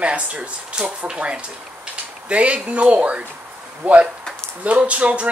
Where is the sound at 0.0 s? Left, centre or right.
Right.